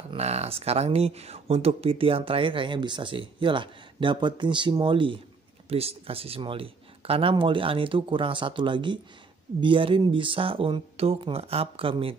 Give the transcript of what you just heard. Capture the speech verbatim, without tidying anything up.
Nah, sekarang nih untuk P T yang terakhir kayaknya bisa sih. Yolah, dapetin si Molly. Please kasih si Molly. Karena Molly Ani itu kurang satu lagi, biarin bisa untuk nge-up ke mid.